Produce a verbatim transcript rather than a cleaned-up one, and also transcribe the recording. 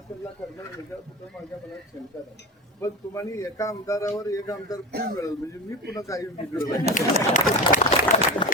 करणार ह्याच्यावर कुठं माझ्या मनात शंका नाही, पण तुम्हाला एका आमदारावर एक आमदार फ्री मिळेल म्हणजे मी पुन्हा काही बिघडलं.